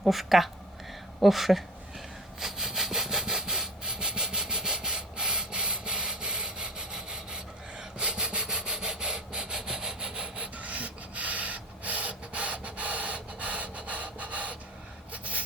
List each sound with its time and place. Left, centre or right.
0.0 s speech: centre
2.4 s sawing: centre
10.3 s rub: right
15.1 s a sound: right